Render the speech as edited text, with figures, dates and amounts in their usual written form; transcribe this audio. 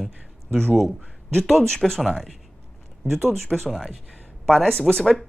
Do jogo. De todos os personagens. De todos os personagens. Parece, você vai.